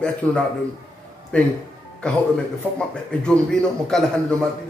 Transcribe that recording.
Ɓe accunoɗaa ɗum ɓen ka hoɗo men, ɓe fof maɓɓe, ɓe jombiino, mo kala hannde no mari ɗiɗo.